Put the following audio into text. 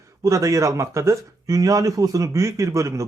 Burada yer almaktadır. Dünya nüfusunun büyük bir bölümünü